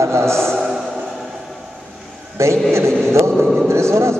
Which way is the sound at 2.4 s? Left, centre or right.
Right.